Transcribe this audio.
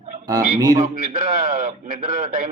మీరు నిద్ర టైం.